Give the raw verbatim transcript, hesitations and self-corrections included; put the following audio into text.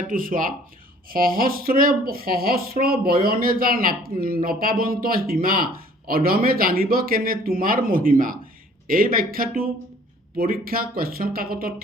চোৱা, সহস্ৰে সহস্ৰ বয়নে যাৰ নপাবন্ত সীমা, অধমে জানিব কেনে তোমাৰ মহিমা। এই ব্যাখ্যাটো পৰীক্ষা কুৱেশ্যন কাকতত।